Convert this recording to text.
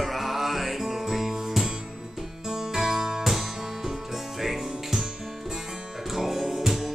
I'm leaving. To think the cold.